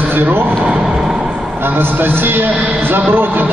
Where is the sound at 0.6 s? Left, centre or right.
Centre.